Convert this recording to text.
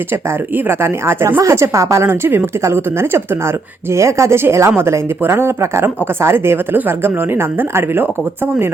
చెప్పారు. ఈ వ్రతాన్ని ఆచరిస్తే పాపాల నుంచి విముక్తి కలుగుతుందని చెబుతున్నారు. జయ ఏకాదశి ఎలా మొదలైంది? పురాణాల ప్రకారం ఒకసారి దేవతలు స్వర్గంలోని నందన్ అడవిలో ఒక ఉత్సవం.